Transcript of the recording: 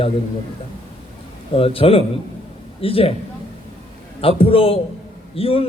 되는 겁니다. 저는 이제 앞으로 이훈.